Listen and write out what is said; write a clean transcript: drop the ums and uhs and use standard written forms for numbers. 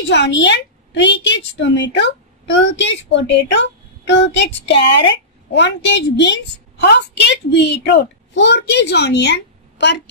Onion, 3 kg tomato, 2 kg potato, 2 kg carrot, 1 kg beans, half kg beetroot, 4 kg onion, per.